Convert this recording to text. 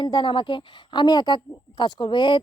দেন আমাকে, আমি একা কাজ করবো।